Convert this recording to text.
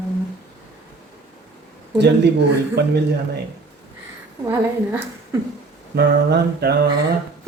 जल्दी बोल, पनवेल जाना है. मला आहे ना. ना.